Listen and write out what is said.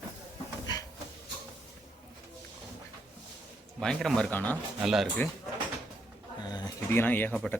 பயங்கரமாக இருக்கானா, நல்லா இருக்குது. இதெல்லாம் ஏகப்பட்ட.